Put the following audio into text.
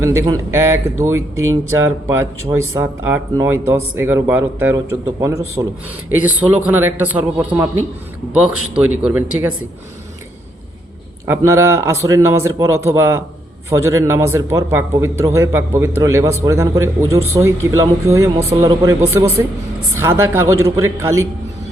দেখুন 1 2 3 4 5 6 7 8 9 10 11 12 13 14 15 16, এই যে 16খানার একটা সর্বপ্রথম আপনি বক্স তৈরি করবেন, ঠিক আছে। আপনারা আসরের নামাজের পর অথবা ফজরের নামাজের পর পাক পবিত্র হয়ে পাক পবিত্র লেবাস পরিধান করে উজুর সহি কিবলামুখী হয়ে মসল্লার উপরে বসে বসে সাদা কাগজের উপরে কালি